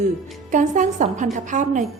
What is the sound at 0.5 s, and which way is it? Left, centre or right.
A woman's voice, right.